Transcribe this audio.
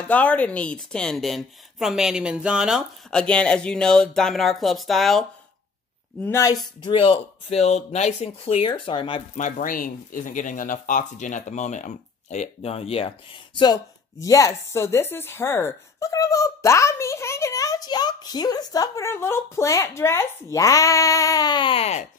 Garden needs tending from Mandy Manzano. Again, as you know, Diamond Art Club style. Nice drill filled, nice and clear. Sorry, my brain isn't getting enough oxygen at the moment. Yeah. So, yes, so this is her. Look at her little thigh meat hanging out, y'all cute and stuff with her little plant dress. Yes.